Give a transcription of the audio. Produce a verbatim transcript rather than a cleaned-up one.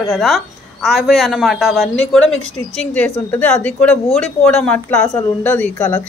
కదా, అవి అన్నమాట. అవన్నీ కూడా మీకు స్టిచ్చింగ్ చేసి ఉంటుంది. అది కూడా ఊడిపోవడం అట్లా అసలు ఉండదు ఈ కలెక్షన్.